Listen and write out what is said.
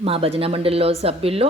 మా భజన మండలిలో సభ్యుల్లో.